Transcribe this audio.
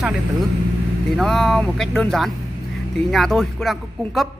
Sang điện tử thì nó một cách đơn giản. Thì nhà tôi cũng đang cung cấp.